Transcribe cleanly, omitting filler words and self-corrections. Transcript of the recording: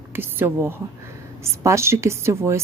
Кистьового, спаржі кистьової.